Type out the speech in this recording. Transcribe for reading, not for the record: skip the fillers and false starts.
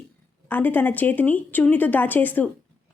అంది తన చేతిని చున్నీతో దాచేస్తూ.